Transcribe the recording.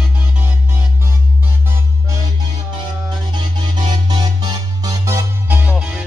Baseline. Coffee.